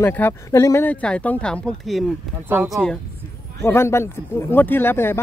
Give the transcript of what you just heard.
นะครับแล้วนี่ไม่แน่ใจต้องถามพวกทีมกองเชียร์ ว่าบ้านงวดที่แล้วเป็นไงบ้าง